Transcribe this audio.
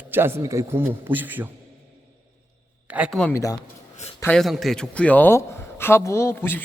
않습니까? 이 고무 보십시오. 깔끔합니다. 타이어 상태 좋고요. 하부 보십시오.